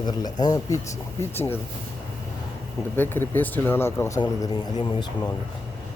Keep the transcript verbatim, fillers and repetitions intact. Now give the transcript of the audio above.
தெரில. ஆ, பீச் பீச்சுங்க அது. இந்த பேக்கரி பேஸ்ட்ரியில் வேலை பார்க்குற பசங்களுக்கு தெரியும், அதிகமாக யூஸ் பண்ணுவாங்க.